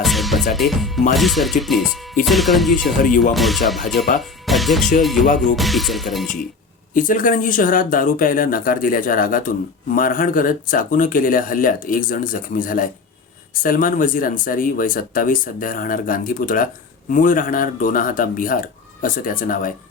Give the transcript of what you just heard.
साहेब बचाटे, माजी सरचिटणीस, इचलकरंजी शहर युवा मोर्चा भाजपा, अध्यक्ष, युवा ग्रुप इचलकरंजी. इचलकरंजी शहरात दारू प्यायला नकार दिल्याच्या रागातून मारहाण करत चाकून केलेल्या हल्ल्यात एक जण जखमी झालाय. सलमान वजीर अन्सारी, वय 27, सध्या राहणार गांधी पुतळा, मूळ राहणार डोनाहाता बिहार असं त्याचं नाव आहे.